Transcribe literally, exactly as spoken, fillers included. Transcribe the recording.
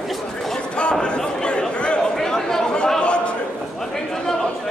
Take his confidence away, man. Don't punch it.